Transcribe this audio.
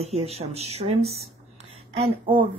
Here's some shrimps, and over.